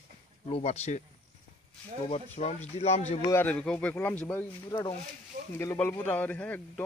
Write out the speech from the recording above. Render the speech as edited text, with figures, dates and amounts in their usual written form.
लबारसो, लबार बिफां बिदि लामजोबो आरो बेखौ लामजोबबाय। बुरजा दं, गिलु बालु बुरजा ओरैहाय एकदम।